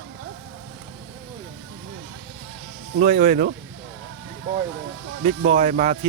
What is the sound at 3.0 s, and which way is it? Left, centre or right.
Speech, right.